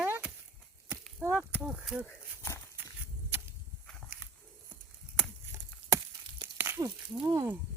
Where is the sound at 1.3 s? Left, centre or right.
Centre.